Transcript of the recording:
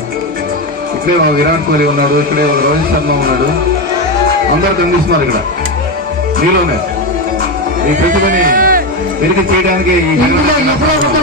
ఇక్కడే విరాట్ కోహ్లీ ఉన్నాడు, ఇక్కడే రోహిత్ శర్మ ఉన్నాడు, అందరూ కనిపిస్తున్నారు ఇక్కడ. మీలోనే మీ ప్రతిభని వెలికి చేయడానికి ఈ.